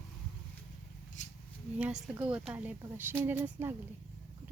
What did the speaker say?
हे असलं गवत आलंय बघा, शेंड्यालाच लागले.